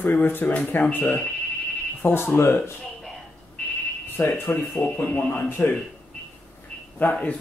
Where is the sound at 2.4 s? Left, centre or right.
Left.